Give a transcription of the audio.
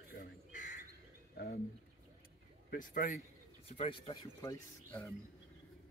Going. But it's a very special place.